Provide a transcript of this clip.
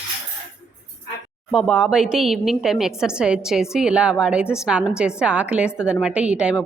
మా బాబు అయితే evening time exercise చేసి ఇలా వాడైతే స్నానం చేసి ఆకలేస్తుంది అనమాట ఈ టైం.